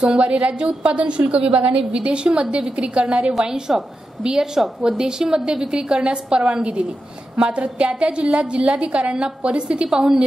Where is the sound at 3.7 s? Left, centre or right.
Centre.